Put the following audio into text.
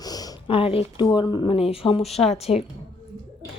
আর একটু ওর মানে সমস্যা আছে।